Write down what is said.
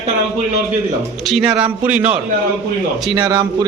একটা রামপুরি নর দিয়ে দিলাম। চীনা রামপুরি নর। চীনা রামপুরি নর। চীনা রামপুরি।